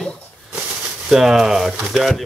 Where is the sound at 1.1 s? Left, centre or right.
Centre.